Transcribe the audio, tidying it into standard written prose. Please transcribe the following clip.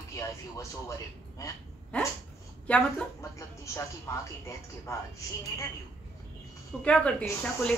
किया if you were so worried? हैं? क्या मतलब? मतलब दिशा की माँ की डेथ के बाद she needed you. तो क्या करती ईशा को?